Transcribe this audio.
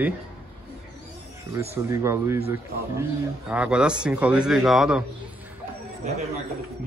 Deixa eu ver se eu ligo a luz aqui. Ah, agora sim, com a luz ligada, ó.